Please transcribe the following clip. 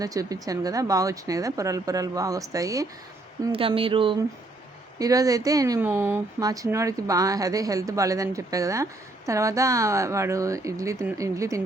చూపించాను కదా, బాగా వచ్చినాయి కదా, పొరలు పొరలు బాగా వస్తాయి. ఇంకా మీరు ఈరోజైతే మేము మా చిన్నవాడికి అదే హెల్త్ బాగాలేదని చెప్పా కదా, తర్వాత వాడు ఇడ్లీ.